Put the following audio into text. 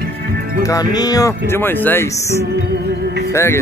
Caminho de Moisés. Férias.